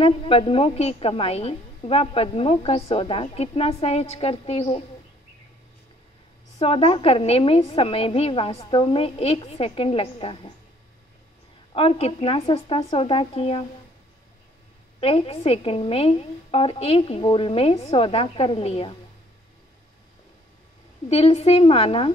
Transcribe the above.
पद्मों की कमाई व पद्मों का सौदा कितना सहज करते हो। सौदा करने में समय भी वास्तव में 1 सेकंड लगता है और कितना सस्ता सौदा किया। 1 सेकंड में और एक बोल में सौदा कर लिया। दिल से माना।